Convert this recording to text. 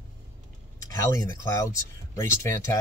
Hallie in the Clouds raced fantastic.